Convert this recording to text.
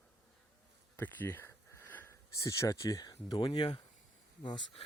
Такі січаті донья у нас.